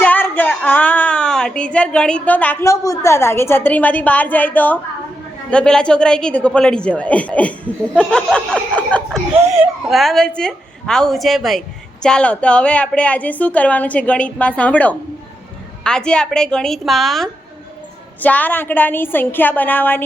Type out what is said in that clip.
હા, ટીચર ગણિતનો દાખલો પૂછતા હતા કે છત્રીમાંથી બહાર જાય તો પેલા છોકરાએ કીધું કે પલળી જવાય. બરાબર છે, આવું છે ભાઈ. ચાલો, તો હવે આપણે આજે શું કરવાનું છે ગણિતમાં, સાંભળો. આજે આપણે ગણિતમાં ચાર આંકડાની સંખ્યા બનાવવાની.